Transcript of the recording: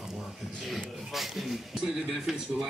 Legislative efforts will.